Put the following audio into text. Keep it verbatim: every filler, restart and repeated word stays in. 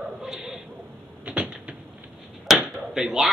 They lock.